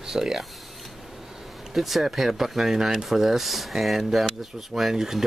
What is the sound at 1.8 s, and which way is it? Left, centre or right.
Speech, centre.